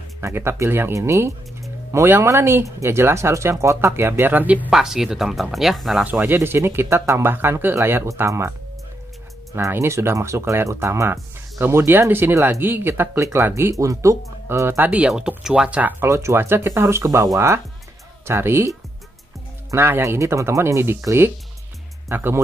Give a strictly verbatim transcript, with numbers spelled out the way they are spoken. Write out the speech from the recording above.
Nah, kita pilih yang ini. Mau yang mana nih? Ya jelas harus yang kotak ya, biar nanti pas gitu teman-teman ya. Nah, langsung aja di sini kita tambahkan ke layar utama. Nah, ini sudah masuk ke layar utama. Kemudian di sini lagi kita klik lagi untuk eh, tadi ya, untuk cuaca. Kalau cuaca kita harus ke bawah, cari. Nah, yang ini teman-teman, ini diklik. Nah, kemudian